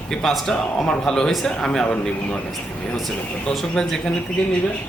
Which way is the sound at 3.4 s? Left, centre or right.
Centre.